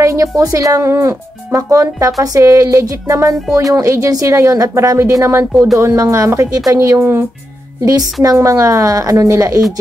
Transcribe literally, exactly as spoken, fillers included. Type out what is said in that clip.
Try nyo po silang makontak kasi legit naman po yung agency na yon at marami din naman po doon mga makikita nyo yung list ng mga ano nila, agency.